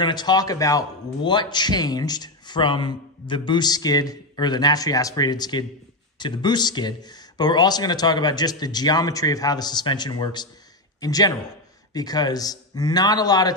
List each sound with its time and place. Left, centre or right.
0.0 s speech: centre